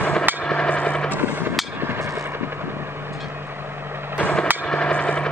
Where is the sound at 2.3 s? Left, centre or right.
Right.